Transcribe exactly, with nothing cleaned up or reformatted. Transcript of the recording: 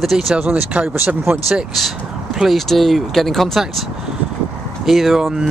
The details on this Cobra seven point six, please do get in contact either on